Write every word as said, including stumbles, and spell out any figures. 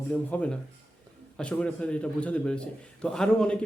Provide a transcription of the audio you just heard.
হবে না। আশা করি আপনাদের এটা বোঝাতে পেরেছি। তো আরও অনেকে।